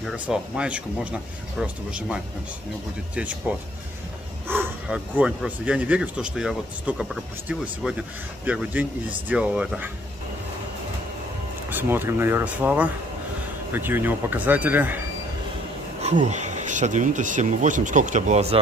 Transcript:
Ярослав, маечку можно просто выжимать, то есть у него будет течь пот. Фух, огонь просто. Я не верю в то, что я вот столько пропустил, и сегодня первый день и сделал это. Смотрим на Ярослава, какие у него показатели. Фу, 62 минуты, 7,8. Сколько у тебя было за